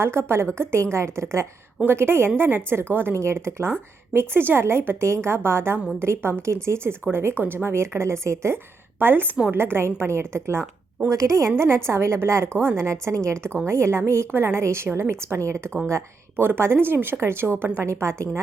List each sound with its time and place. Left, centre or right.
0.0 s speech: right
1.8 s speech: right
3.2 s speech: right
9.0 s speech: right
11.1 s a woman's voice: right
11.5 s speech: right
16.4 s speech: right
17.7 s speech: right